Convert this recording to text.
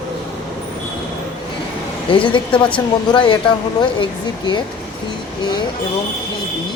এই যে দেখতে পাচ্ছেন বন্ধুরা, এটা হলো exit gate 3A এবং 3B।